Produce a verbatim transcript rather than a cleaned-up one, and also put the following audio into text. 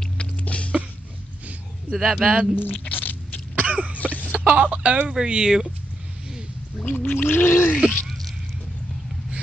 Is it that bad? It's all over you.